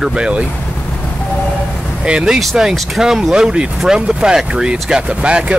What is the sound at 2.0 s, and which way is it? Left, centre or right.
Speech, centre.